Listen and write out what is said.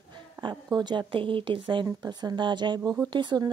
आपको जाते ही डिज़ाइन पसंद आ जाए। बहुत ही सुंदर।